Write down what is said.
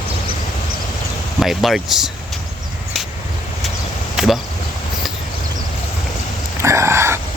May barge. Diba?